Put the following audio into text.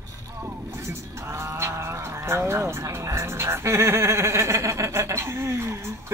Oh, yeah.